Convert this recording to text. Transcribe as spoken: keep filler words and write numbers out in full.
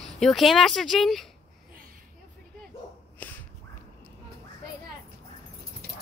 You okay, Master Jaden? You're pretty good. I'll say that.